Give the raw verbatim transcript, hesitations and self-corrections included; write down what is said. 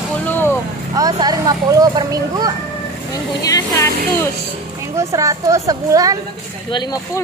Oh, sehari lima puluh per minggu? Minggunya seratus. Minggu seratus, sebulan? dua ratus lima puluh.